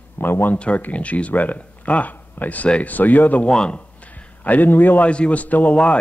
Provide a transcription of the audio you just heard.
My one turkey, and she's read it. Ah, I say, so you're the one. I didn't realize you were still alive.